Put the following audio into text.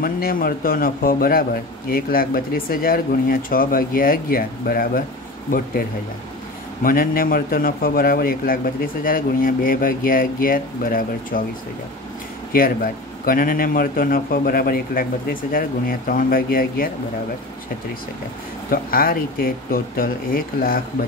અમનને મળતો નફો બરાબર 1,32,000 ગુણ્યા 6 ભાગ્યા 11 બરાબર 72,000. મનનને મળતો નફો બરાબર 1,32,000 ગુણ્યા 2 ભાગ્યા 11 બરાબર 24,000. ત્યારબાદ કનનને મળતો નફો બરાબર 1,32,000 ગુણ્યા 3 ભાગ્યા 11 બરાબર 36,000. તો આ રીતે ટોટલ 1 લાખ.